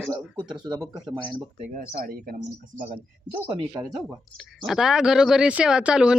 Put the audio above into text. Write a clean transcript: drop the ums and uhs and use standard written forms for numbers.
कुत्र सुद्धा बघ कसं मायानं बघतंय का साडी एका मग कसं बघायला. जाऊ का मी एकाला जाऊ का? आता घरोघरी सेवा चालू.